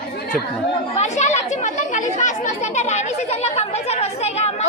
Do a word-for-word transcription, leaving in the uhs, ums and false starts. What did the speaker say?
చెప్పు. వర్షాలు వచ్చి మొత్తం గలీజ్ వాసన వస్తుంటే రైనీ సీజన్ లో కంపల్సరీ వస్తాయి అమ్మ.